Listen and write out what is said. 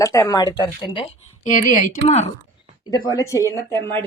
തെമ്മാടിത്തരത്തിന്റെ ഇരയായിട്ട് മാറും. ഇതുപോലെ ചെയ്യുന്ന തെമ്മാടി.